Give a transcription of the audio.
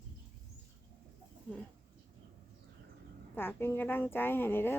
ฝากเป็นกำลังใจให้ในเด้อ